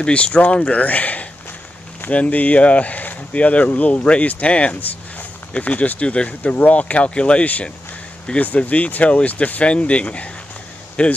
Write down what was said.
To be stronger than the other little raised hands if you just do the raw calculation, because the Vto is defending his